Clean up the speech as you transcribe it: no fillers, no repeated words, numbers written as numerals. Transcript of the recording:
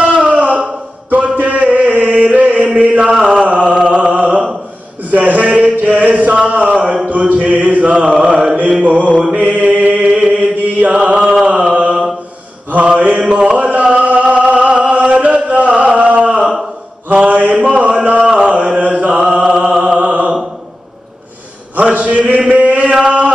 को तेरे मिला, जहर जैसा तुझे ज़ालिमों ने दिया। हाय मौला रज़ा, हाय मौला रज़ा। हश्र में।